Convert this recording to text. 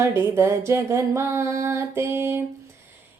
ಮಾಡಿದ ಜಗನ್ಮಾತೆ.